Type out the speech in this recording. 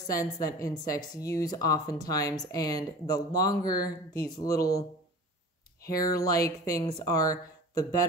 Sense that insects use oftentimes, and the longer these little hair-like things are, the better.